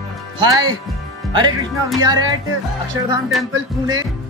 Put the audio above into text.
Hi, Hare Krishna, we are at Akshardham Temple, Pune.